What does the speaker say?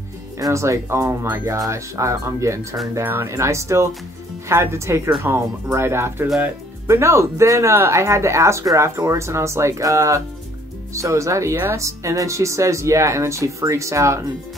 And I was like, oh my gosh, I'm getting turned down. And I still had to take her home right after that. But no, then I had to ask her afterwards, and I was like, so is that a yes? And then she says yeah, and then she freaks out, and